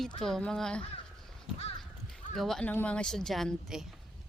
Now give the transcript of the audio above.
Dito, mga gawa ng mga estudyante.